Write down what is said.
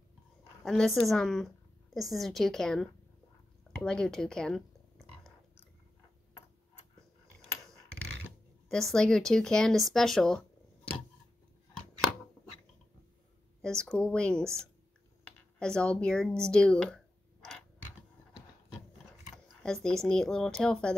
And this is a toucan. Lego toucan. This Lego toucan is special. Has cool wings, as all birds do. Has these neat little tail feathers.